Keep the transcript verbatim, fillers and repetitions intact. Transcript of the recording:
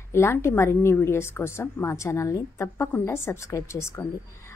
ఇలాంటి మరిన్ని వీడియోస్ కోసం మా ఛానల్ని తప్పకుండా సబ్స్క్రైబ్ చేసుకోండి.